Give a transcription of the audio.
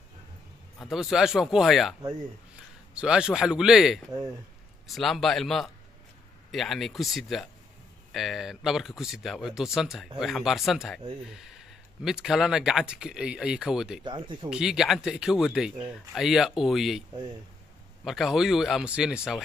Haddaba su-aasha waan ku hayaa. Haye. Su-aasha waxaa lagu leeyahay, Islaam baa ilma yacni ku sida, dhabarka ku sida, way duudsan tahay, way xambaarsan tahay. Mid kalena gacanta ayay ka waday. Gacantay ka Kii gacanta ka waday ayaa ooyey. Marka hooyadii way aamusiinaysaa.